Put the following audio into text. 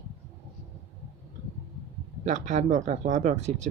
หลักพันบวกหลักร้อยบวกหลักสิบใช่